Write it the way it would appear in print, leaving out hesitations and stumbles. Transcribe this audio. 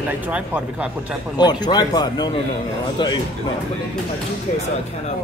Like tripod, because I put tripod in my Oh, tripod. No, no, no, no. I thought you. No. I put it in my suitcase, so I cannot.